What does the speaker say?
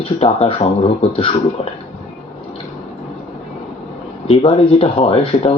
কিছু টাকা সংগ্রহ করতে শুরু করে। এবারে যেটা হয় সেটা